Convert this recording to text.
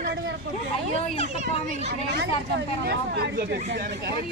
అయ్యో ఇంత పాము ఇప్పుడు ఏమి సార్ చంపారు?